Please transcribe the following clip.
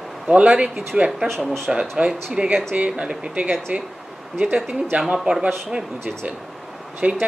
কলারে কিছু একটা সমস্যা হয়েছে, হয় ছিঁড়ে গেছে নাহলে ফেটে গেছে, যেটা তিনি জামা পরবার সময় বুঝেছেন। সেইটা।